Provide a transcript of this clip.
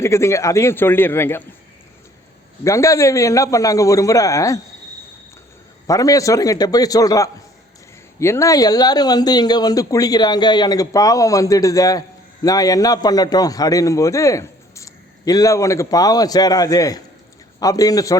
இருக்குதுங்க, அதையும் சொல்லிடுறேங்க. கங்காதேவி என்ன பண்ணாங்க, ஒரு முறை பரமேஸ்வரங்கிட்ட போய் சொல்கிறான், என்ன எல்லாரும் வந்து இங்கே வந்து குளிக்கிறாங்க, எனக்கு பாவம் வந்துடுதே, நான் என்ன பண்ணட்டும் அப்படின்னும்போது, இல்லை உனக்கு பாவம் சேராது அப்படின்னு.